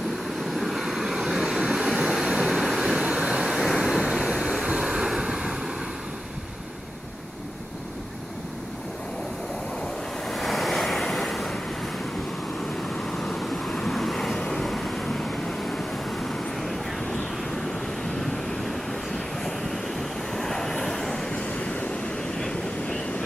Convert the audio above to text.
(no speech)